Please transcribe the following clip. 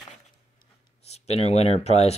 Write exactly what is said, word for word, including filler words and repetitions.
Spinner winner prize.